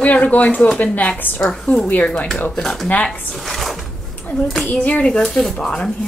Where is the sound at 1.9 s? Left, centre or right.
Left.